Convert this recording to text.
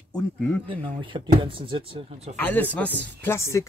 Unten. Genau, ich habe die ganzen Sitze. Alles, was Plastik.